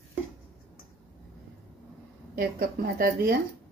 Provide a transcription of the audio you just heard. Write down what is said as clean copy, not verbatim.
1 cup मैदा दिया।